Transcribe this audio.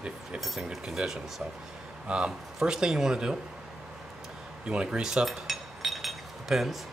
if it's in good condition. So first thing you want to do, you want to grease up the pins.